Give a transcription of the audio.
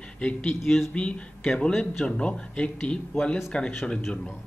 একটি ইউএসবি কেবলের জন্য, একটি ওয়্যারলেস কানেকশনের জন্য।